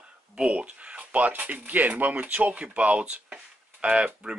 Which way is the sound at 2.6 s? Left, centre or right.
Right.